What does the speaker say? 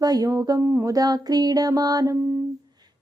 योगं मुदा क्रीडमानम्।